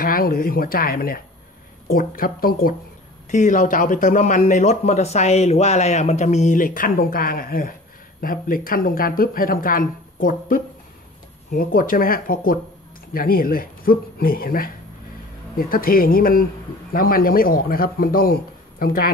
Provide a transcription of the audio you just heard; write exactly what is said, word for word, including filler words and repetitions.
ค้างหรือหัวจ่ายมันเนี่ย กดครับต้องกดที่เราจะเอาไปเติมน้ำมันในรถมอเตอร์ไซค์หรือว่าอะไรอ่ะมันจะมีเหล็กขั้นตรงกลางอ่ะเออนะครับเหล็กขั้นตรงกลางปุ๊บให้ทำการกดปุ๊บ หัวกดใช่ไหมฮะพอกดอย่างนี้เห็นเลยฟึบนี่เห็นไหม เนี่ยถ้าเทอย่างนี้มันน้ำมันยังไม่ออกนะครับมันต้องทำการ